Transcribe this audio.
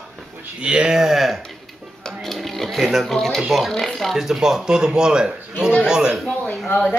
Yeah. Okay, now go get the ball. Here's the ball. Throw the ball at it. Throw the ball at it. Oh,